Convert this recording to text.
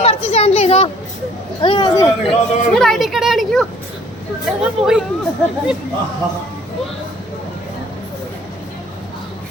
കുറച്ച് ചാനൽ ഇതാ. നിങ്ങളുടെ ID card കാണിക്കൂ. പോയി.